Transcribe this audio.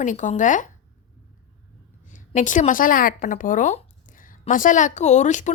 பண்ணிக்கோங்க. Next masala add பண்ண போகிறோம். மசாலாவுக்கு ஒரு ஸ்பூன்.